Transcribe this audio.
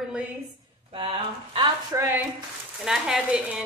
Release by Outre, and I have it in